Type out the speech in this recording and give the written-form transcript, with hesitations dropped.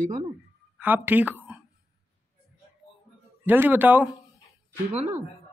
ठीक हो ना? आप ठीक हो? जल्दी बताओ। ठीक हो ना?